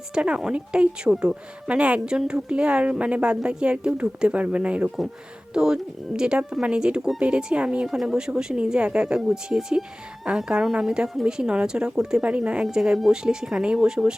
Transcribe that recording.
না অনেকটাই ছোট, মানে একজন ঢুকলে আর মানে বাদবাকি আর কেউ ঢুকতে পারবে না এরকম। তো যেটা মানে যেটুকু পেরেছি আমি ওখানে বসে বসে নিজে একা একা গুছিয়েছি, কারণ আমি তো এখন বেশি নড়াচড়া করতে পারি না, এক জায়গায় বসলে সেখানেই বসে বসে।